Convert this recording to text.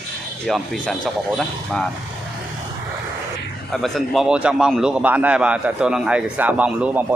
យកអំពីសែនសុខបងប្អូនណាបាទហើយបើសិនបងប្អូនចង់បង់រំលោះក៏បានដែរបាទតែទៅនឹងឯកសារបង់រំលោះបងប្អូន។